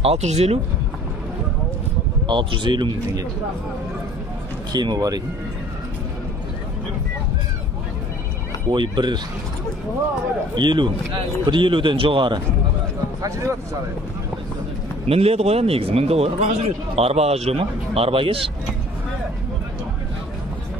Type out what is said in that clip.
650? 650 мың теңге. Кемі бар екен. Ой, 1.50. 1.50-ден жоғары. Мініледі ғой негізі, мінді ғой. Арбаға жүреді. Арбаға жүре ма? Арба кеш.